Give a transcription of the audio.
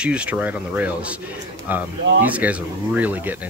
Choose to ride on the rails. These guys are really getting